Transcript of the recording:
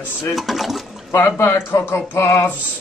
That's it. Bye-bye, Cocoa Puffs.